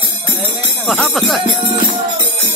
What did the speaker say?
वापस आ गया।